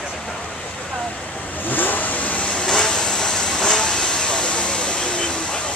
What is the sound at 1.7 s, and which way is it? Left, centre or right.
Vehicle, left.